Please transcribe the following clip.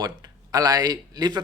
ดอะไรลิปส